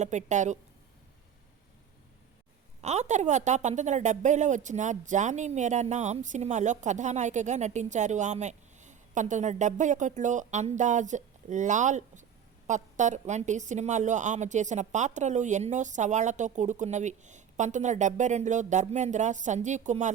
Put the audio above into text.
పెట్టారు. ఆ తర్వాత 1970లో వచ్చిన జానీ మేరా నామ్ సినిమాలో కథానాయికగా నటించారు ఆమె. 1971లో అందాజ్, లాల్ పత్తర్ వంటి సినిమాల్లో ఆమె చేసిన పాత్రలు ఎన్నో సవాళ్లతో కూడుకున్నవి. 1972లో ధర్మేంద్ర, సంజీవ్ కుమార్.